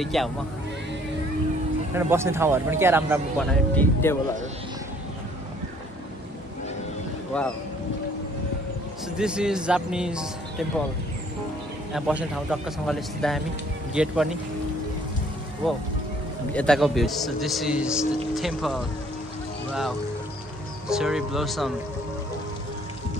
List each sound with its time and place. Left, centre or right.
0.0 s a man's voice: centre
2.0 s speech: centre
7.3 s a man's voice: centre
9.1 s a man's voice: centre
11.9 s a man's voice: centre
16.5 s a man's voice: centre
20.9 s a man's voice: centre